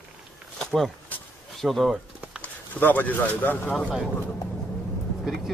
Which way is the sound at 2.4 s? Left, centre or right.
Left.